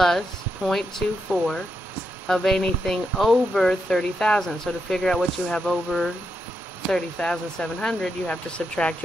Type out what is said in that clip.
Plus 0.24 of anything over 30,000. So to figure out what you have over 30,700, you have to subtract.